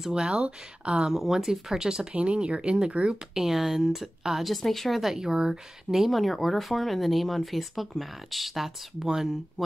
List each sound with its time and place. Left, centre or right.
0.1 s speech: centre
1.1 s a woman's voice: centre; by 3.2 s right
3.3 s a woman's voice: centre
4.5 s speech: centre
5.1 s speech: centre